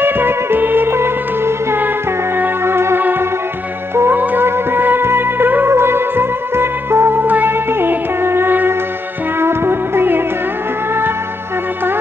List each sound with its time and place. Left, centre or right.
0.0 s music: right
4.2 s music: right